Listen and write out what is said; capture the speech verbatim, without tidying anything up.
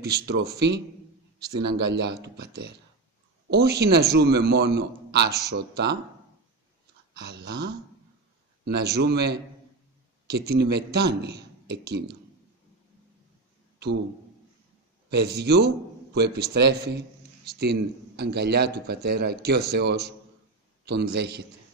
Επιστροφή στην αγκαλιά του Πατέρα. Όχι να ζούμε μόνο άσωτα, αλλά να ζούμε και την μετάνοια εκείνου του παιδιού που επιστρέφει στην αγκαλιά του Πατέρα και ο Θεός τον δέχεται.